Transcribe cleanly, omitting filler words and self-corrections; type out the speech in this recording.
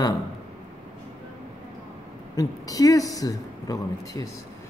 TS라고 하면 TS.